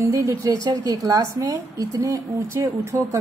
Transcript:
Hindi literature के class में इतने ऊंचे उठो।